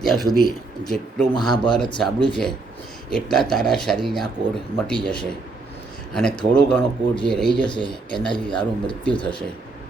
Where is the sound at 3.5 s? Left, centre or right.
Centre.